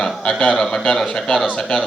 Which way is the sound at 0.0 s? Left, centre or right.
Left.